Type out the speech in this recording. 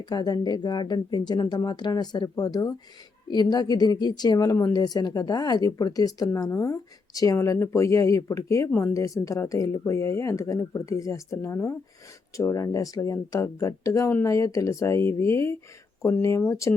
కాదండి, గార్డెన్ పెంచినంత మాత్రాన సరిపోదు. ఇందాక దీనికి చీమల మందేసాను కదా, అది ఇప్పుడు తీస్తున్నాను. చీమలన్నీ పోయాయి ఇప్పటికి, మందేసిన తర్వాత వెళ్ళిపోయాయి, అందుకని ఇప్పుడు తీసేస్తున్నాను. చూడండి అసలు ఎంత గట్టిగా ఉన్నాయో తెలుసా ఇవి. కొన్నేమో చిన్న.